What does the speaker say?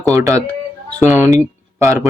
कोर्टात सुनावणी पार.